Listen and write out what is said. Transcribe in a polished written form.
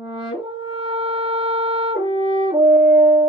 (no speech)